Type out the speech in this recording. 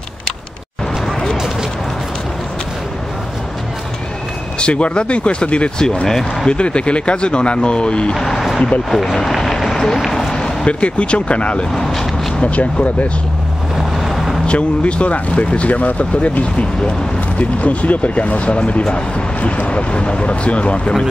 Se guardate in questa direzione vedrete che le case non hanno i balconi, perché qui c'è un canale, ma c'è ancora adesso. C'è un ristorante che si chiama la Trattoria Bisbiglio, che vi consiglio perché hanno il salame di Varzi. Io sono andato all'inaugurazione, l'ho ampiamente.